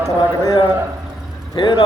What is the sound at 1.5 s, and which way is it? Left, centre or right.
Speech, left.